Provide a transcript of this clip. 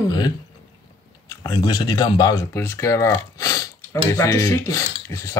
Linguiça de gambás, por isso que ela... É um prato chique. Esse